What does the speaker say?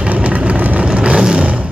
(no speech)